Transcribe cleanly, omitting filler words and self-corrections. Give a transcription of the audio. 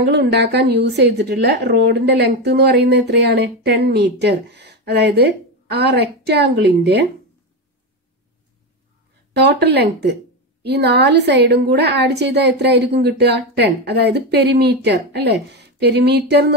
ഉണ്ടാക്കാൻ യൂസ് ചെയ്തിട്ടുള്ള റോഡിന്റെ ലെങ്ത് എന്ന് പറയുന്നത് എത്രയാണ്? 10 മീറ്റർ. അതായത് ആ റെക്ടാങ്കിളിന്റെ ടോട്ടൽ ലെങ്ത് ഈ നാല് സൈഡും കൂടെ ആഡ് ചെയ്താൽ എത്രയായിരിക്കും കിട്ടുക? 10. അതായത് പെരിമീറ്റർ അല്ലെ? പെരിമീറ്റർ എന്ന്